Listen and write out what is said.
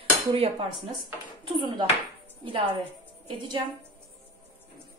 Kuru yaparsınız. Tuzunu da ilave edeceğim.